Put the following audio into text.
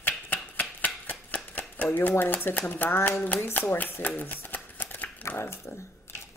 Or you're wanting to combine resources.